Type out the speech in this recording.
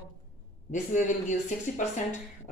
This we will give 60%